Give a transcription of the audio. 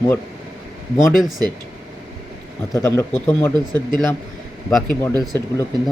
Model set, অর্থাৎ আমরা প্রথম মডেল সেট দিলাম, বাকি মডেল সেটগুলো কিন্তু।